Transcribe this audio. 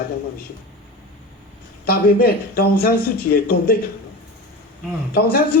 ကြောင့်မှမရှိဘူး။ဒါပေမဲ့ဒေါ်အောင်ဆန်းစုကြည်ရဲ့ဂုဏ်သိက္ခာနော်ဒေါ်အောင်ဆန်းစု